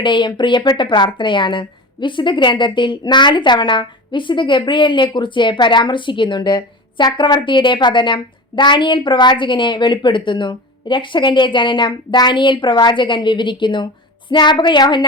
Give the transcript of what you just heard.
പ്രിയപ്പെട്ട പ്രാർത്ഥനയാണ്. വിശുദ്ധ ഗ്രന്ഥത്തിൽ 4 തവണ വിശുദ്ധ ഗബ്രിയേലിനെ കുറിച്ച് പരാമർശിക്കുന്നുണ്ട്. ചക്രവർത്തിയുടെ പതനം ദാനിയേൽ പ്രവാചകനെ വെളിപ്പെടുത്തുന്നു. രക്ഷകന്റെ ജനനം ദാനിയേൽ പ്രവാചകൻ വിവരിക്കുന്നു. സ്നാപക യോഹന്നാൻ.